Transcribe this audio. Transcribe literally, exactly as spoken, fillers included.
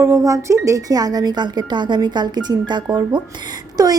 ভাবছি, দেখি আগামীকালকেরটা আগামীকালকে চিন্তা করব। তো।